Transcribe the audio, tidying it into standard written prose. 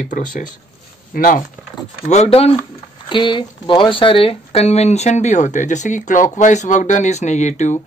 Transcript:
Process. Now work done के बहुत सारे कन्वेंशन भी होते हैं, जैसे कि clockwise work done is negative.